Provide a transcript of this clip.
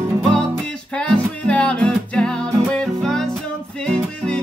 Walk this path without a doubt, a way to find something.